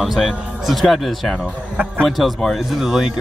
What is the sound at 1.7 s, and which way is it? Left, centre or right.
Speech, right.